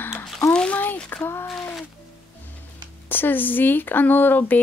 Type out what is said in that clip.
Oh my god. It says Zeke on the little baby.